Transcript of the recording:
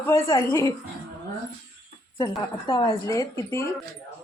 चालली. चला, आता वाजलेत किती?